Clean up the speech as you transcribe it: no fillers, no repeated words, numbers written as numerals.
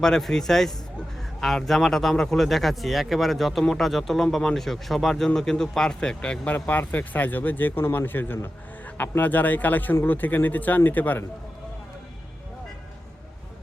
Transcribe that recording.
একবারে free size. আর জামাটা তো আমরা খুলে দেখাচ্ছি, একেবারে যত মোটা যত লম্বা মানুষ হোক সবার জন্য কিন্তু পারফেক্ট, একবারে পারফেক্ট সাইজ হবে যে কোনো মানুষের জন্য। আপনারা যারা এই কালেকশনগুলো থেকে নিতে চান নিতে পারেন।